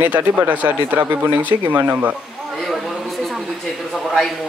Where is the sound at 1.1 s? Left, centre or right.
Right.